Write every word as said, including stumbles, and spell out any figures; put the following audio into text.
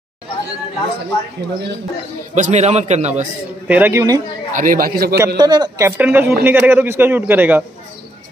बस मेरा मत करना बस. तेरा क्यों नहीं? अरे, बाकी सबका. कैप्टन है, कैप्टन का शूट नहीं करेगा तो किसका शूट करेगा?